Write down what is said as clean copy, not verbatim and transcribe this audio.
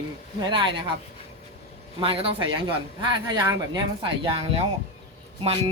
ไม่ได้นะครับ มันก็ต้องใส่ยางหย่อน ถ้ายางแบบเนี้ยมันใส่ยางแล้ว มัน